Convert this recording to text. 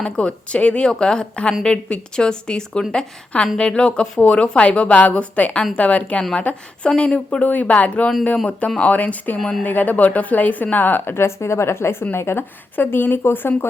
మనకు వచ్చేది ఒక 100 పిక్చర్స్ తీసుకుంటే 100లో ఒక 4 5 బాగా వస్తాయి అంతవరకే అనమాట. సో నేను ఇప్పుడు ఈ బ్యాక్గ్రౌండ్ మొత్తం ఆరెంజ్ థీమ్ ఉంది కదా, బటర్ఫ్లైస్ నా డ్రెస్ మీద బటర్ఫ్లైస్ ఉన్నాయి కదా, సో దీనికోసం.